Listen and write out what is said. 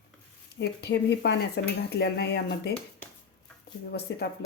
एक थेंबही पाण्याचा मी घातलेला नाही यामध्ये. व्यवस्थित आपलं.